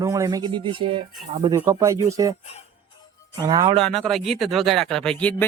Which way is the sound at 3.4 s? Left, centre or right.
Centre.